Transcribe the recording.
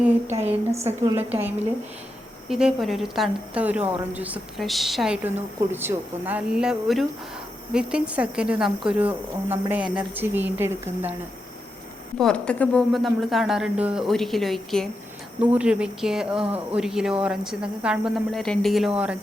ടയർഡ്നെസ്സൊക്കെ ഉള്ള ടൈമിൽ ഇതേപോലെ ഒരു തണുത്ത ഒരു ഓറഞ്ച് ജ്യൂസ് ഫ്രഷായിട്ടൊന്ന് കുടിച്ച് നോക്കും. നല്ല ഒരു വിത്തിൻ സെക്കൻഡ് നമുക്കൊരു നമ്മുടെ എനർജി വീണ്ടെടുക്കുന്നതാണ്. പുറത്തൊക്കെ പോകുമ്പോൾ നമ്മൾ കാണാറുണ്ട് 1 കിലോയ്ക്ക് 100 രൂപയ്ക്ക് 1 കിലോ ഓറഞ്ച് എന്നൊക്കെ കാണുമ്പോൾ നമ്മൾ 2 കിലോ ഓറഞ്ച്.